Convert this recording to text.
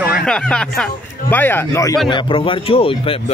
Vaya, no, yo voy a probar yo.